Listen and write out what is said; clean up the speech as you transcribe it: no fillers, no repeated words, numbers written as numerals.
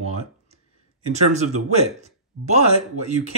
Want in terms of the width, but what you